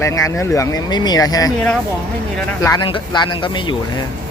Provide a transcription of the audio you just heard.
แรงงานเนื้อเหลืองเนี่ยไม่มีแล้วใช่ไหม ไม่มีแล้วครับผมไม่มีแล้วนะ ร้านนั้นก็ไม่อยู่เลย